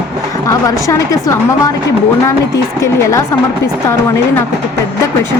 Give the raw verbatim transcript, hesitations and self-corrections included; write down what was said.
ఆ వర్షానికి అసలు అమ్మవారికి బోనాన్ని తీసుకెళ్ళి ఎలా సమర్పిస్తారు అనేది నాకు ఒక పెద్ద క్వశ్చన్.